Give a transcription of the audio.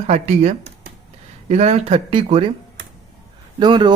হাঁটিয়ে এখানে আমি 30 করি, দেখুন।